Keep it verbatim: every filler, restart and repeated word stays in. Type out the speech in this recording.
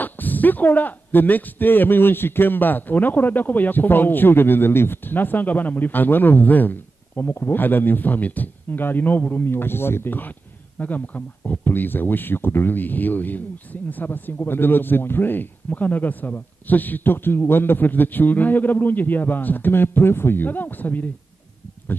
Bikola. The next day, I mean, when she came back, Olunaku olwaddako bwe she found yakomawo children in the lift. N'asanga abaana mu lifuti. And one of them Omu ku bo had an infirmity. Ng'alina obulumi And she said, obulwadde. "God, Naga Mukama, oh please, I wish you could really heal him." Si- nsaba singa obadde And the Lord said, omuwonya. "Pray." Mukama n'agasaba. So she talked to wonderfully to the children. N'ayogera bulungi eri abaana. Said, "Can I pray for you?" Naga nkusabire. And